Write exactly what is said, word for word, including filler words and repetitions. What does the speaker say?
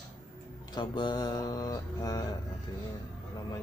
Kabel uh, apa ini namanya?